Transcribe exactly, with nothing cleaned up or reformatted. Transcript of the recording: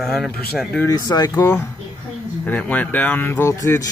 one hundred percent duty cycle, and it went down in voltage.